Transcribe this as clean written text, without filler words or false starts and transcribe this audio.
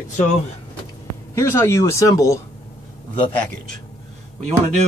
So here's how you assemble the package. What you want to do